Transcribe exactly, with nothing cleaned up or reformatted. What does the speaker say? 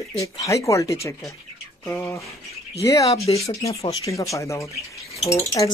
एक high quality चिक है। तो ये आप देख सकते हैं फॉस्टरिंग का फ़ायदा होता है। तो।